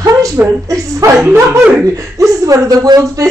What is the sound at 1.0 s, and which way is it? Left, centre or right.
Speech, right.